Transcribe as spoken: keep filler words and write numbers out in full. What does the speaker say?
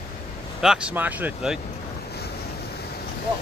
That's smashing it, right?